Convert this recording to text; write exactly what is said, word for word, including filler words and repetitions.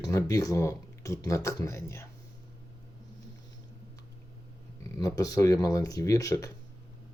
Набігло тут натхнення. Написав я маленький віршик.